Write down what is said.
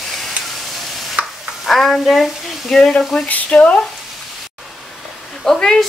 And then give it a quick stir. Okay,